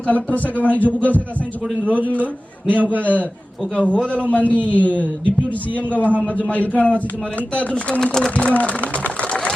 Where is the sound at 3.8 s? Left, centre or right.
Left.